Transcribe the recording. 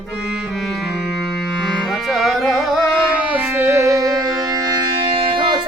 খাঁচার।